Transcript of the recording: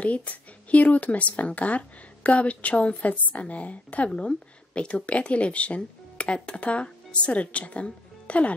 ሂሩት መስፍን ጋር ጋብቻውን ፈጸመ ተብሎም በኢትዮጵያ ቴሌቪዥን ቀጥታ ስርጭትም ተላልፏል።